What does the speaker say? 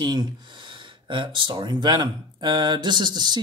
Starring Venom. This is the